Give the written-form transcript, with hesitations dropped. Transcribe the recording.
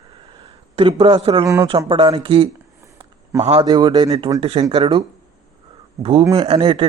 త్రిపురాసురులను చంపడానికి మహాదేవుడైనటువంటి శంకరుడు భూమి